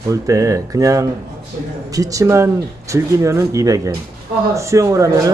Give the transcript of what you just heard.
올 때 그냥 비치만 즐기면은 200엔, 수영을 하면은.